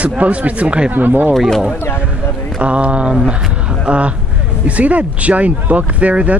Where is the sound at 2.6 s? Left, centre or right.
Right.